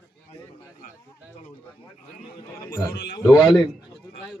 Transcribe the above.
હા, દોવા લે.